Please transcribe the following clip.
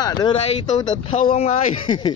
Đưa đây tôi tịch thu ông ơi.